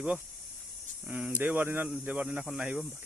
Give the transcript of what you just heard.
দেওবাৰ দিনাখন নাহিব। বাকী।